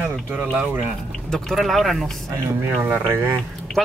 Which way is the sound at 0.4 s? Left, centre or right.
Right.